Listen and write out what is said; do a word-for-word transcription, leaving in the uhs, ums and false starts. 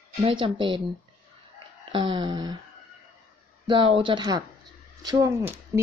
ไม่จำเป็น เราจะถักช่วง